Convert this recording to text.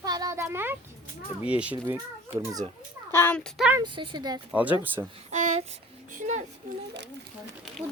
Para demek. Bir yeşil bir kırmızı. Tamam, tutar mısın şu defteri? Alacak mısın? Evet. Şuna, buna da.